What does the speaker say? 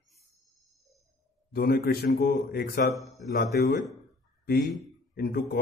दोनों इक्वेशन को एक साथ लाते हुए P into.